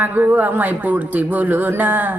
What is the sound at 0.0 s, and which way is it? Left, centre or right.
Speech, right.